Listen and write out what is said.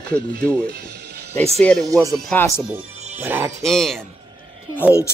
Couldn't do it. They said it wasn't possible, but I can. Hold.